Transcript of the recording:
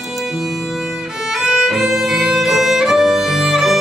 (no speech)